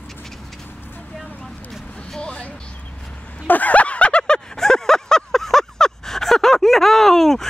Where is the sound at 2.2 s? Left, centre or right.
Left.